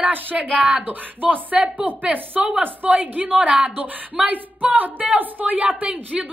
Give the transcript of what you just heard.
Chegado. Você por pessoas foi ignorado, mas por Deus foi atendido.